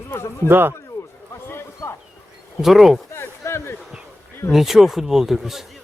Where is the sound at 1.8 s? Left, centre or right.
Left.